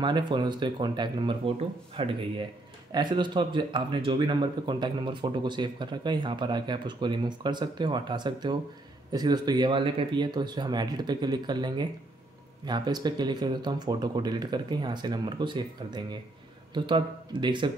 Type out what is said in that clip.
हमारे फ़ोन में दोस्तों एक contact number photo हट गई है। ऐसे दोस्तों आपने जो भी नंबर पे contact number photo को सेव कर रखा है यहाँ पर आके आप उसको रिमूव कर सकते हो, हटा सकते हो। जैसे दोस्तों ये वाले पे भी है तो इस पर हम एडिट पे क्लिक कर लेंगे। यहाँ पे इस पर क्लिक करें दोस्तों हम फोटो को डिलीट करके यहाँ से नंबर को सेव कर देंगे। दोस्तों आप देख सकते।